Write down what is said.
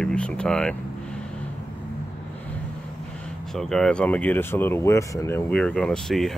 You some time. So guys, I'm gonna get this a little whiff and then we're gonna see.